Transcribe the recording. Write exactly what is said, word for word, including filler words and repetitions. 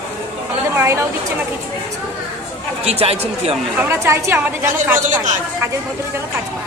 আমাদের মাইনাও দিচ্ছে না, কিছু দিচ্ছে না। কি চাইছেন কি আপনারা? আমরা চাইছি আমাদের যেন কাজ পায়, কাজের বদলে যেন কাজ পায়।